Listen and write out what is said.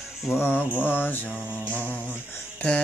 What was on.